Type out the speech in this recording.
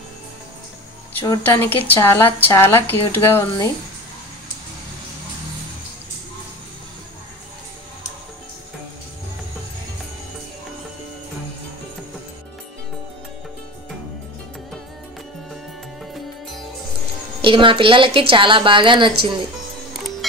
చూడటానికి చాలా చాలా క్యూట్గా ఉంది. ఇది మా పిల్లలకి చాలా బాగా నచ్చింది.